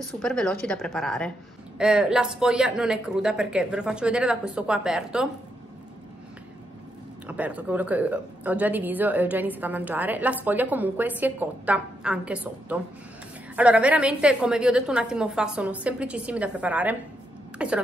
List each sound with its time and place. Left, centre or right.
0.2 s speech: centre
7.2 s speech: centre